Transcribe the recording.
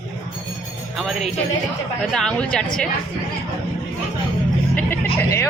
আমাদের এই টেবিলে হয়তো আঙুল চাটছে।